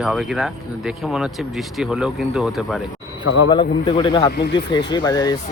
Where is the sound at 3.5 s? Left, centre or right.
Centre.